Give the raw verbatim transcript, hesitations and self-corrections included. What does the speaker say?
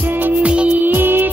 જન્મી.